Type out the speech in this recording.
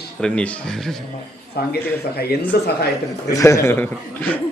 റിനീഷ്. സാങ്കേതിക സഹായം, എന്ത് സഹായത്തിനും.